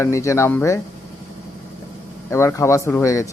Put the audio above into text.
নিচে নামবে, এবার খাবার শুরু হয়ে গেছে।